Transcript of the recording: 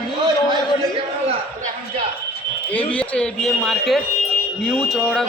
ABM market, new Chaura.